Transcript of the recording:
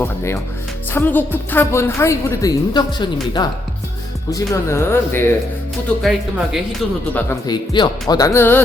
것 같네요. 3구 쿡탑은 하이브리드 인덕션입니다. 보시면은 네, 후드 깔끔하게 히든 후드 마감돼 있고요. 나는